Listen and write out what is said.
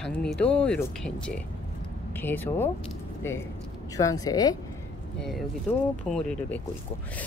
장미도 이렇게 이제 계속, 네, 주황색, 네, 여기도 봉우리를 맺고 있고.